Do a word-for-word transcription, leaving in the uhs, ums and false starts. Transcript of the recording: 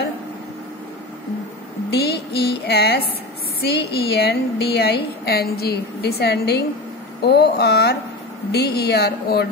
D E S C E N D I N G descending, O R D E R order.